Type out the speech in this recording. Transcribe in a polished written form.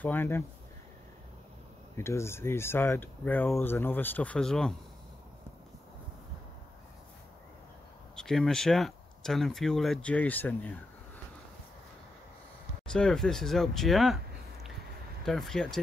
Find him. He does these side rails and other stuff as well. Just give him a shout, tell him Fuelhead J sent you. So if this has helped you out, don't forget to